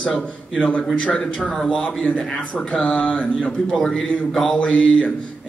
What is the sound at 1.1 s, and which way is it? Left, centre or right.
Speech, centre.